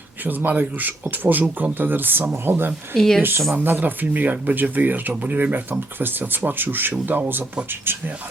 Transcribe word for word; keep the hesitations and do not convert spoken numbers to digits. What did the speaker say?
Ksiądz Marek już otworzył kontener z samochodem. I jest. Jeszcze nam nagra filmik, jak będzie wyjeżdżał, bo nie wiem, jak tam kwestia cła, czy już się udało zapłacić, czy nie.